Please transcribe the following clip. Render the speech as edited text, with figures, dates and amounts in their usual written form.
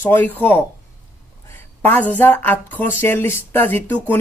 5846টা যিটো কণী।